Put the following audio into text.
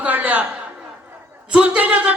काढल्या. चुलत्याच्या.